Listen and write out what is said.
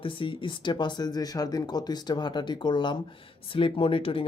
Step আছে যে সারাদিন কত স্টেপ হাঁটাহাঁটি করলাম, স্লিপ মনিটরিং।